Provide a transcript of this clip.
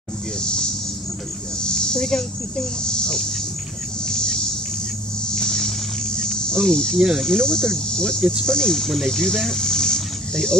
I'm good. How about you guys? Here he goes. He's doing it. Oh. Oh, yeah. You know what it's funny when they do that. They